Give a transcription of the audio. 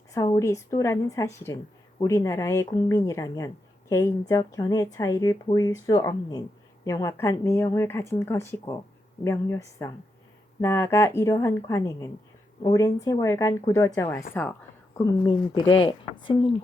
서울이 수도라는 사실은 우리나라의 국민이라면 개인적 견해 차이를 보일 수 없는 명확한 내용을 가진 것이고 명료성, 나아가 이러한 관행은 오랜 세월간 굳어져 와서 국민들의 승인.